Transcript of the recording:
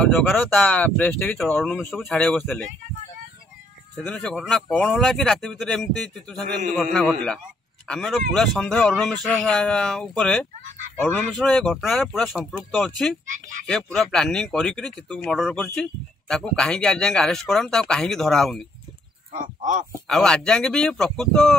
ଜଗାର ତା ପ୍ରେସ୍ ଟେକି ଅରୁଣ ମିଶ୍ରକୁ ଛାଡ଼ିବାକୁ ଆସିଥିଲେ। ସେଦିନ ସେ ଘଟଣା କ'ଣ ହେଲା କି ରାତି ଭିତରେ ଏମିତି ଚିତୁ ସାଙ୍ଗରେ ଏମିତି ଘଟଣା ଘଟିଲା? ଆମର ପୁରା ସନ୍ଦେହ ଅରୁଣ ମିଶ୍ର ଉପରେ। ଅରୁଣ ମିଶ୍ର ଏ ଘଟଣାରେ ପୁରା ସମ୍ପୃକ୍ତ ଅଛି। ସେ ପୁରା ପ୍ଲାନିଂ କରିକିରି ଚିତୁକୁ ମର୍ଡର କରିଛି। ତାକୁ କାହିଁକି ଆଜି ଯାଏଁ ଆରେଷ୍ଟ କରାଉନି? ତାକୁ କାହିଁକି ଧରା ହଉନି? ଆଉ ଆଜି ଯାଏଁ ବି ପ୍ରକୃତ।